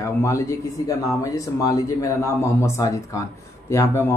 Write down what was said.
अब मान लीजिए किसी का नाम है, जैसे मान लीजिए मेरा नाम मोहम्मद साजिद खान, तो यहाँ पे।